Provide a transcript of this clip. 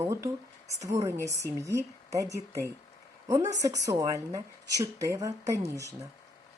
Роду, створення сім'ї та дітей. Вона сексуальна, чуттєва та ніжна.